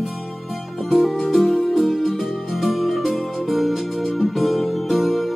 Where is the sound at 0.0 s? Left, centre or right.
Centre.